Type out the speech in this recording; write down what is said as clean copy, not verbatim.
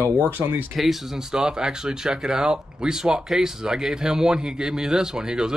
works on these cases and stuff. Actually check it out. We swapped cases. I gave him one, he gave me this one. He goes,